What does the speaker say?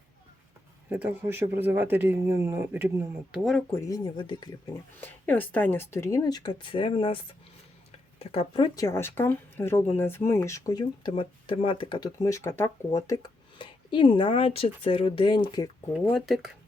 Для того, щоб розвивати дрібну моторику, різні види кріплення. І остання сторіночка — це в нас така протяжка, зроблена з мишкою. Тематика тут мишка та котик. І наче це руденький котик.